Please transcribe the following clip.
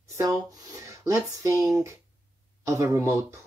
So let's think of a remote